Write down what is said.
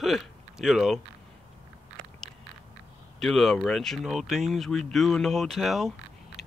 You know, do the original things we do in the hotel.